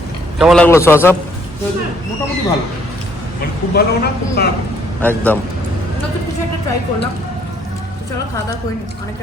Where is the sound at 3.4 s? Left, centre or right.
Left.